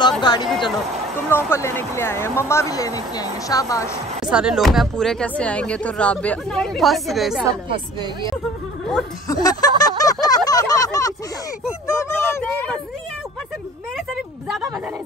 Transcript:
आप गाड़ी में चलो, तुम लोगों को लेने के लिए आए हैं, मम्मा भी लेने के लिए आई हैं, शाबाश। सारे लोग हैं पूरे कैसे आएंगे? तो राबिया फंस गए, सब फंस गए। ऊपर से मेरे से भी ज्यादा वजन है।